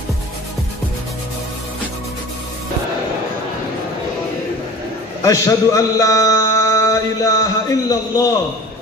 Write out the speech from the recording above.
Asyhadu an la ilaha illallah.